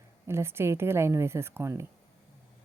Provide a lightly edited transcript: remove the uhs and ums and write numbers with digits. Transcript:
ఇలా స్ట్రైట్గా లైన్ వేసేసుకోండి.